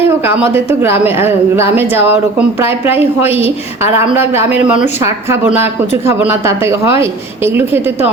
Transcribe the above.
হোক, আমাদের তো গ্রামে গ্রামে যাওয়া ওরকম প্রায় প্রায় হয়ই। আর আমরা গ্রামের মানুষ শাক খাবো না, কচু খাবো না, তাতে হয়? এগুলো খেতে তো।